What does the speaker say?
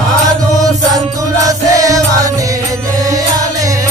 సాధు సంతుల సేవనే.